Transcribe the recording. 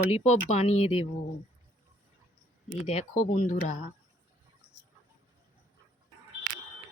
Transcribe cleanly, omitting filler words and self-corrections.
Lollipop বানিয়ে দেব। এই দেখো বন্ধুরা।